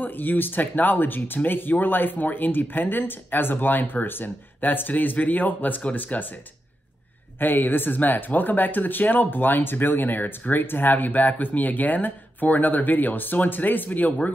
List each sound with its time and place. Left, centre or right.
0.0 s speech: left
7.3 s speech: left